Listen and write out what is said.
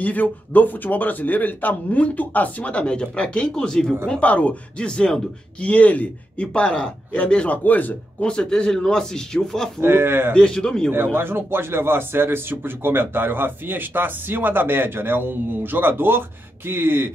Nível do futebol brasileiro, ele está muito acima da média. Para quem, inclusive, o comparou dizendo que ele e Pará é a mesma coisa, com certeza ele não assistiu o Fla-Flu deste domingo. O Mágio não pode levar a sério esse tipo de comentário. O Rafinha está acima da média, né? Um jogador que